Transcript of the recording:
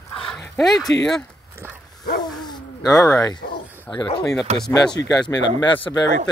Hey, Tia. All right. I gotta clean up this mess. You guys made a mess of everything.